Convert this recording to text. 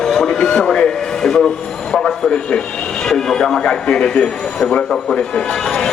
উনি ইচ্ছা করে এগুলো প্রকাশ করেছে, ফেসবুকে আমাকে আটকে রেখে এগুলো সব করেছে।